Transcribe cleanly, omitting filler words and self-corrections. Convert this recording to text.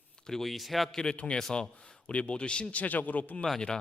그리고 이 새 학기를 통해서 우리 모두 신체적으로 뿐만 아니라